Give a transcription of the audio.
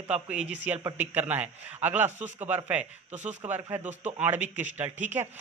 तो आपको AgCl पर टिक करना है। अगला शुष्क बर्फ है, तो शुष्क बर्फ है दोस्तों आणविक क्रिस्टल, ठीक है।